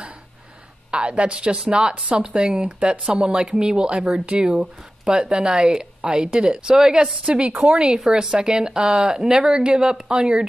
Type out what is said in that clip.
That's just not something that someone like me will ever do. But then I did it. So I guess to be corny for a second, never give up on your